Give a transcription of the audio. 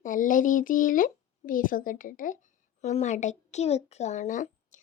നല്ല രീതിയിൽ ബീഫൊക്കെ ഇട്ടിട്ട് നമ്മൾ മടക്കി വെക്കുകയാണ്.